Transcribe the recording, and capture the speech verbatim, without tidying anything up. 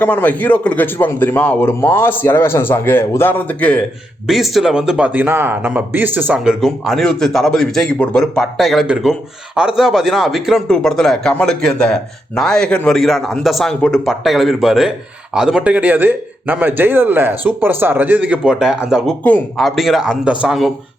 நம்ம ஹீரோக்களுக்கு வச்சிருப்பாங்க தெரியுமா ஒரு mass elevation song. உதாரணத்துக்கு பீஸ்டில் வந்து பார்த்தீங்கன்னா நம்ம பீஸ்ட் சாங் இருக்கும். அனிருத் தளபதி விஜய்க்கு போட்டுப்பாரு, பட்டை கிளப்பி இருக்கும். அடுத்ததாக பார்த்தீங்கன்னா விக்ரம் டூ படத்தில் கமலுக்கு அந்த நாயகன் வருகிறான் அந்த சாங் போட்டு பட்டை கிளப்பியிருப்பார். அது மட்டும் கிடையாது, நம்ம ஜெயிலரில் சூப்பர் ஸ்டார் ரஜினிக்கு போட்ட அந்த ஹுக்கும் அப்படிங்கிற அந்த சாங்கும்.